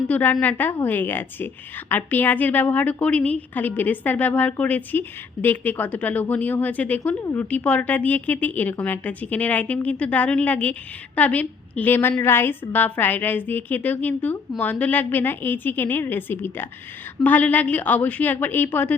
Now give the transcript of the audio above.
কিন্তু রান্নাটা হয়ে গেছে। আর পেঁয়াজের ব্যবহারও করিনি, খালি বেরেস্তার ব্যবহার করেছি। দেখতে কতটা লোভনীয় হয়েছে দেখুন। রুটি পরোটা দিয়ে খেতে এরকম একটা চিকেনের আইটেম কিন্তু দারুণ লাগে। তবে লেমন রাইস বা ফ্রাইড রাইস দিয়ে খেতেও কিন্তু মন্দ লাগবে না এই চিকেনের রেসিপিটা। ভালো লাগলে অবশ্যই একবার এই পদ্ধতি।